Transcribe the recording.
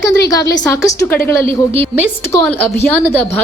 ಯಾಕಂದ್ರೆ ಈಗಾಗಲೇ ಸಾಕಷ್ಟು ಕಡೆಗಳಲ್ಲಿ ಹೋಗಿ ಮಿಸ್ಡ್ ಕಾಲ್ ಅಭಿಯಾನದ.